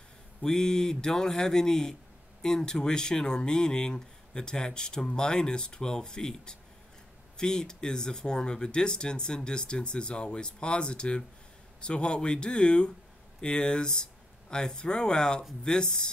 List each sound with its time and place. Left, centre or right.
0.4 s speech: centre